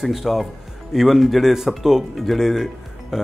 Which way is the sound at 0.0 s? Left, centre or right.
Centre.